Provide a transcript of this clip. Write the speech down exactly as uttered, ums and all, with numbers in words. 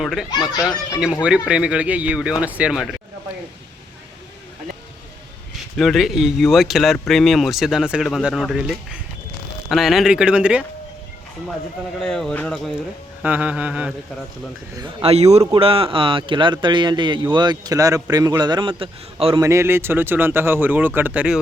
ನೋಡ್ರಿ. ಮತ್ತು ನಿಮ್ಮ ಹೋರಿ ಪ್ರೇಮಿಗಳಿಗೆ ಈ ವಿಡಿಯೋನ ಶೇರ್ ಮಾಡಿರಿ. ನೋಡ್ರಿ, ಈ ಯುವ ಖಿಲಾರ್ ಪ್ರೇಮಿ ಮುರ್ಷಿದಾನ ಸಗಡೆ ಬಂದಾರ ನೋಡ್ರಿ ಇಲ್ಲಿ. ಅಣ್ಣ, ಏನೇನ್ರಿ ಈ ಕಡೆ ಬಂದ್ರಿ? ತುಂಬ ಅಜಿತನ ಕಡೆ ಹೋರಿ ನೋಡಕ್ ಬಂದಿದ್ರಿ. ಹಾಂ ಹಾಂ ಹಾಂ ಹಾಂ ಕರ ಚಲೋ ಅನ್ಸುತ್ತೆ. ಆ ಇವರು ಕೂಡ ಆ, ಕಿಲಾರ್ ತಳಿಯಲ್ಲಿ ಯುವ ಕಿಲಾರ ಪ್ರೇಮಿಗಳು ಅದಾರ ಮತ್ತು ಅವ್ರ ಮನೆಯಲ್ಲಿ ಚಲೋ ಚಲೋ ಅಂತಹ ಹೋರಿಗಳು ಕಟ್ತಾರೆ.